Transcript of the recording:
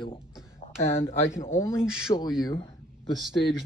And I can only show you the stage.